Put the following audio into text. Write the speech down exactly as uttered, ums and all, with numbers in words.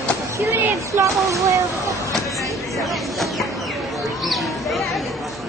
You live not all the way over there.